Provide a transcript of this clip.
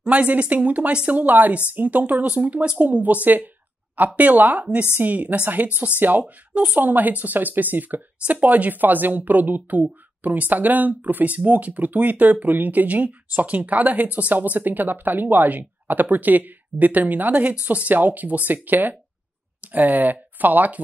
Mas eles têm muito mais celulares, então tornou-se muito mais comum você apelar nessa rede social, não só numa rede social específica. Você pode fazer um produto para o Instagram, para o Facebook, para o Twitter, para o LinkedIn, só que em cada rede social você tem que adaptar a linguagem. Até porque determinada rede social que você quer falar, que